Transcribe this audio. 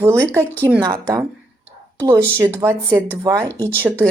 Велика кімната площею 22,4.